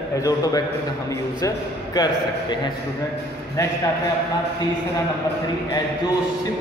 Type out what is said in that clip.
Azotobacter का हम use कर सकते हैं स्टूडेंट। नेक्स्ट आता है अपना तीसरा नंबर 3 एजोसिप।